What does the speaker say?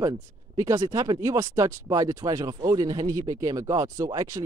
Because it happened, he was touched by the treasure of Odin and he became a god. So actually